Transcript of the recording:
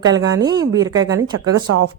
కానీ బీరకాయ కానీ చక్కగా సాఫ్ట్.